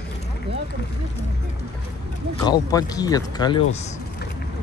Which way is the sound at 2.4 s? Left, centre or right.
Centre.